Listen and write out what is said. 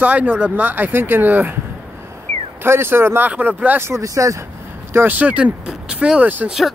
Side note, I think in the Titus of Rav Nachman of Breslov, he says there are certain tefillos and certain